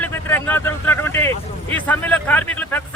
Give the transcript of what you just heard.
వ్యతిరేకంగా జరుగుతున్నటువంటి ఈ సమ్మెలో కార్మికులు పెద్ద